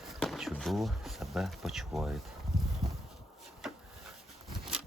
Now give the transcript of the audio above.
Чудово себе почувають.